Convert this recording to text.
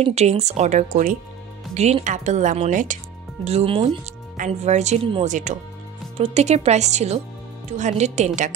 Drinks order করি, green apple lemonade, blue moon and virgin mojito. প্রত্যেকের price ছিল 210 টাকা।